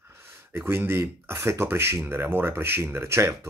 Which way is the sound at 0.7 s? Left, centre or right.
Right.